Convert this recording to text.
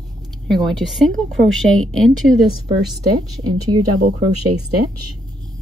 You're going to single crochet into this first stitch, into your double crochet stitch.